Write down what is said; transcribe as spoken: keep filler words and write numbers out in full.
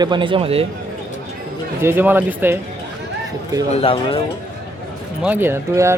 पण याच्यामध्ये जे जे मला दिसतंय शेतकरी मग ये ना तू यार.